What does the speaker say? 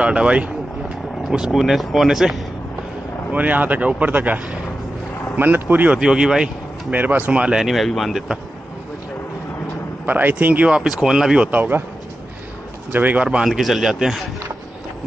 Start है भाई उस कोने कोने से और यहाँ तक है, ऊपर तक है। मन्नत पूरी होती होगी भाई। मेरे पास रुमाल है नहीं, मैं भी बांध देता, पर I think ये वापस खोलना भी होता होगा जब एक बार बांध के चल जाते हैं।